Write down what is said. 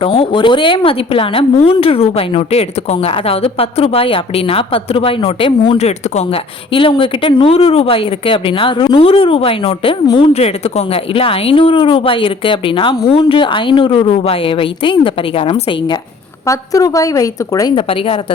ஒரே மதிப்பிலான 3 ரூபாய் நோட்டு எடுத்துக்கோங்க. அதாவது 10 ரூபாய் அப்படின்னா 10 ரூபாய் நோட்டே 3 எடுத்துக்கோங்க. இல்லை உங்ககிட்ட 100 ரூபாய் இருக்கு அப்படின்னா 100 ரூபாய் நோட்டு 3 எடுத்துக்கோங்க. இல்லை 500 ரூபாய் இருக்கு அப்படின்னா 3 500 ரூபாயை வைத்து இந்த பரிகாரம் செய்யுங்க. 10 ரூபாய் வைத்து கூட இந்த பரிகாரத்தை